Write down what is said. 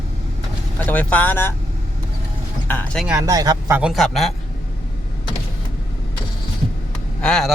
กระจกไฟฟ้านะ ใช้งานได้ครับ ฝั่งคนขับนะฮะ